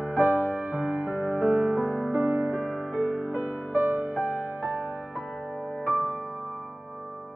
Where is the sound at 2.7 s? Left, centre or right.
Centre.